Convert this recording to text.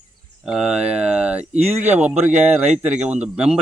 ಹೀಗೆ ಒಬ್ಬರಿಗೆ ರೈತರಿಗೆ ಒಂದು ಬೆಂಬಲ.